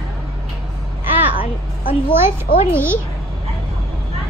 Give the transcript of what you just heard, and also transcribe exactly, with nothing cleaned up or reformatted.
Ah, und, und wo ist Uni?